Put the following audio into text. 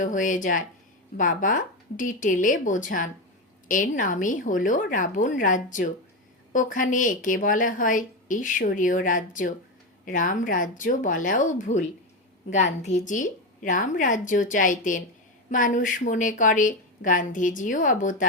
হয়ে যায়। বাবা ডিটেলে বোঝান। এর নামই হলো রাবণ রাজ্য। ওখানে একে বলা হয় ঈশ্বরীয় রাজ্য। রাম রাজ্য বলাও ভুল। গান্ধীজি রাম রাজ্য চাইতেন। মানুষ মনে করে গান্ধীজিও অবতার।